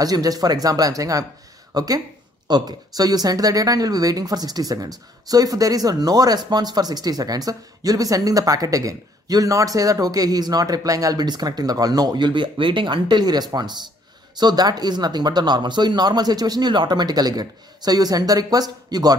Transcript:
Assume, just for example, I'm saying I'm okay. Okay, so you sent the data and you'll be waiting for 60 seconds. So if there is a no response for 60 seconds, you'll be sending the packet again. You'll not say that, okay, he's not replying, I'll be disconnecting the call. No, you'll be waiting until he responds. So that is nothing but the normal. So in normal situation, you'll automatically get. So you send the request, you got.